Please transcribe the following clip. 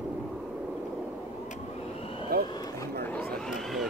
Oh, Mario's not gonna pay.